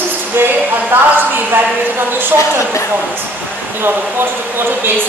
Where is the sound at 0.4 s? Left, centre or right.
Right.